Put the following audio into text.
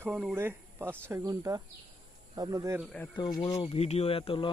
এখন উড়ে 5-6 ঘন্টা আপনাদের এত বড় ভিডিও, এত লং।